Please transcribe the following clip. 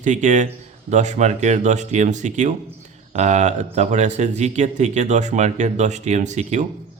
থেকে 10 মার্কের 10টি এমসিকিউ। তারপরে আছে জিকে থেকে 10 মার্কের 10টি এমসিকিউ।